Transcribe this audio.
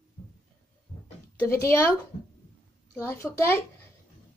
The video, life update.